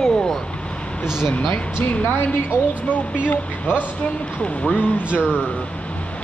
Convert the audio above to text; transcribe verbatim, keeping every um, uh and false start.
This is a nineteen ninety Oldsmobile Custom Cruiser.